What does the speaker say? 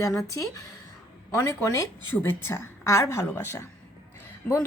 জানাচ্ছি অনেক অনেক শুভেচ্ছা আর ভালোবাসা। বন্ধু।